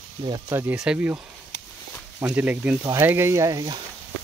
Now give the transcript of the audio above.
रास्ता जैसा भी हो, मंजिल एक दिन तो आएगा ही आएगा।